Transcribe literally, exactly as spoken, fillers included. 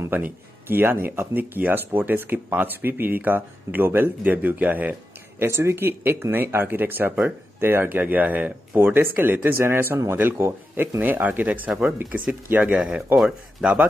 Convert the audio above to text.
Company किया ने अपनी किया स्पोर्टेज की पांचवी पीढ़ी का ग्लोबल डेब्यू किया है। एसयूवी की एक नई आर्किटेक्चर पर तैयार किया गया है। स्पोर्टेज के latest generation model को एक नए आर्किटेक्चर पर विकसित किया गया है और दावा।